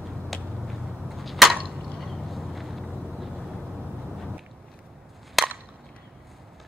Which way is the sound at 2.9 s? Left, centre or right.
Right.